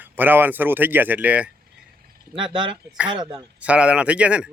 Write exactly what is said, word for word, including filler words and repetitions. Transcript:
ભરાવાનું શરૂ થઈ ગયા છે એટલે. ના, દાણા સારા દાણા. સારા દાણા થઈ ગયા છે ને.